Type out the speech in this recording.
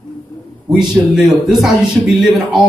we should live. This is how you should be living all.